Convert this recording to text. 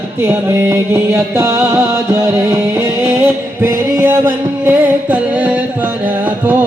സത്യമേകിയ താജരേ, പെരിയവന്റെ കൽപ്പന.